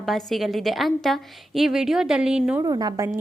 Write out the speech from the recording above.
ಸಿಗಲಿದೆ ಅಂತ ಈ ವಿಡಿಯೋದಲ್ಲಿ ನೋಡೋಣ ಬನ್ನಿ.